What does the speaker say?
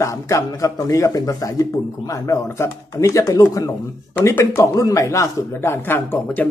3 กรัมนะครับ ตรงนี้ก็เป็นภาษาญี่ปุ่นผมอ่านไม่ออกนะครับ อันนี้จะเป็นรูปขนม ตรงนี้เป็นกล่องรุ่นใหม่ล่าสุดและด้านข้างกล่องก็จะ